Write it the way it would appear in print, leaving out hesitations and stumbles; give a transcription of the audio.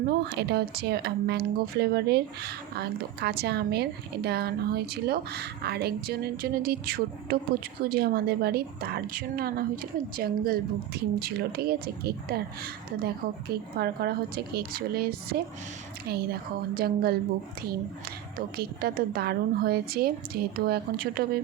এটা হচ্ছে ম্যাঙ্গো ফ্লেভারের, কাঁচা আমের, এটা আনা হয়েছিল। আর একজনের জন্য যে ছোট্ট পুচকু যে আমাদের বাড়ি, তার জন্য আনা হয়েছিল জঙ্গল বুক থিম ছিল, ঠিক আছে, কেকটার। তো দেখো কেক বার করা হচ্ছে, কেক চলে এসছে। এই দেখো জঙ্গল বুক থিম। তো কেকটা তো দারুণ হয়েছে, যেহেতু এখন ছোটো।